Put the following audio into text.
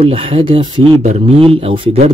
كل حاجة في برميل أو في جردل.